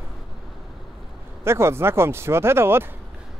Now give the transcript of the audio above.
Так вот, знакомьтесь, вот это вот.